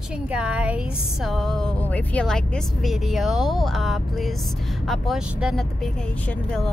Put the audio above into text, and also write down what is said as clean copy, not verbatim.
Watching, guys. So if you like this video, please push the notification bell.